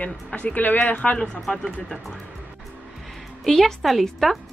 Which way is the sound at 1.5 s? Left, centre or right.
Centre.